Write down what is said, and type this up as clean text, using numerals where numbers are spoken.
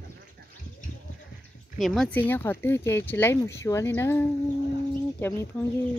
Niam muaj txiv nyob qhov twg ces tsis laib mus xyuas li na, cov me phooj ywg.